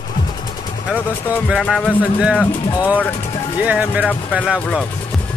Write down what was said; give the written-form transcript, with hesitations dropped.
Hello दोस्तों, मेरा नाम है संजय और ये है मेरा पहला व्लॉग।